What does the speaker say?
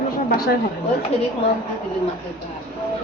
বাসায় হবে। ওই সেরিক মাছ দিয়ে দিলে মাছের ভাত।